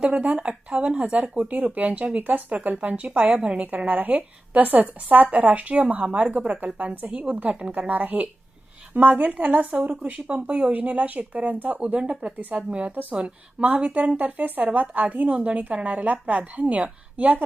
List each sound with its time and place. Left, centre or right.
0.1 s speech: right
3.7 s speech: right
12.2 s speech: right
12.5 s speech: right